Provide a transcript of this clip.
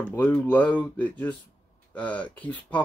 Blue low that just keeps popping.